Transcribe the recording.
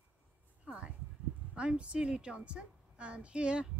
Hi, I'm Celie Johnson, and here